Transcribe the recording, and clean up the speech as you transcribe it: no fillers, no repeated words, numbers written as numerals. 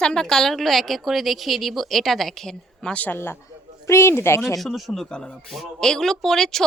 আমরা কালারগুলো এক এক করে দেখিয়ে দিব। এটা দেখেন মাশাআল্লাহ, প্রিন্ট দেখেন, অনেক সুন্দর সুন্দর কালার আপু। এগুলো পরে।